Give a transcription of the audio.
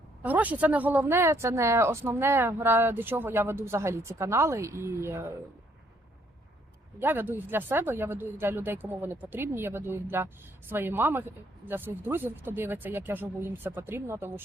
Гроші — це не головне, це не основне, ради чого я веду взагалі ці канали. І я веду їх для себе, я веду їх для людей, кому вони потрібні, я веду їх для своєї мами, для своїх друзів, хто дивиться, як я живу, їм це потрібно, тому що.